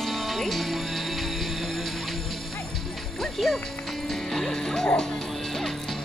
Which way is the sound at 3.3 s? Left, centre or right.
Centre.